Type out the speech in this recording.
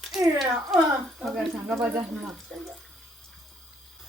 Kagak sangka baja hna.